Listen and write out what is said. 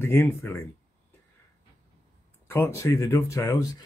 The infilling. Can't see the dovetails.